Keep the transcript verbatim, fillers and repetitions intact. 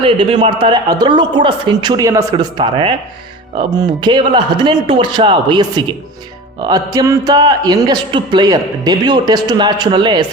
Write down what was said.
Debut ಮಾಡ್ತಾರೆ. ಅದರಲ್ಲೂ ಕೂಡ ಸೆಂಚುರಿಯನ್ನು ಸಿಡಿಸ್ತಾರೆ. ಅಮ್, ಕೇವಲ ಹದಿನೆಂಟು ವರ್ಷ ವಯಸ್ಸಿಗೆ ಅತ್ಯಂತ youngest player debut test ಮ್ಯಾಚ್ನಲ್ಲೇ.